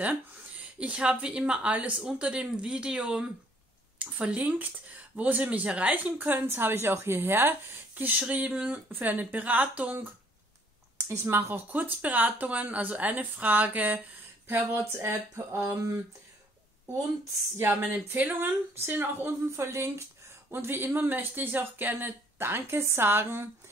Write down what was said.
Ich habe wie immer alles unter dem Video verlinkt, wo Sie mich erreichen können. Das habe ich auch hierher geschrieben für eine Beratung. Ich mache auch Kurzberatungen, also eine Frage per WhatsApp. Und ja, meine Empfehlungen sind auch unten verlinkt. Und wie immer möchte ich auch gerne Danke sagen.